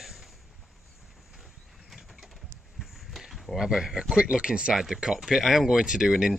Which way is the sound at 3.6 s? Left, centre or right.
Centre.